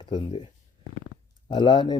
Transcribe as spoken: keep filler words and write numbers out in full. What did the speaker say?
అలానే.